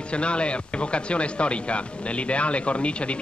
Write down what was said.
Tradizionale rievocazione storica nell'ideale cornice di